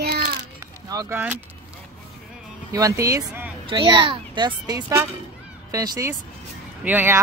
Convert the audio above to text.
Yeah. All gone? You want these? Do you want these back? Finish these? Do you want your